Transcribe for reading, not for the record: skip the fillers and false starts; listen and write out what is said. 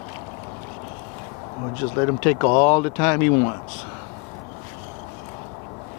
We'll just let him take all the time he wants.